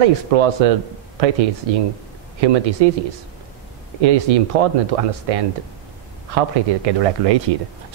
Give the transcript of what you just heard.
Explore the platelets in human diseases. It is important to understand how platelets get regulated.